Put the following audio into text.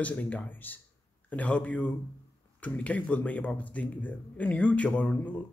Listening, guys, and I hope you communicate with me about the in YouTube or.